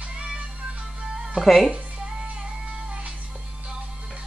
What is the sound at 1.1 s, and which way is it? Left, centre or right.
Music, right.